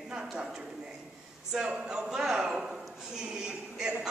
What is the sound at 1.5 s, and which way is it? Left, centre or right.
Speech, centre.